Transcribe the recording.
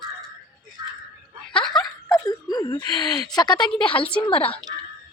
ಸಖತ್ತಾಗಿದೆ ಹಲಸಿನ ಮರ.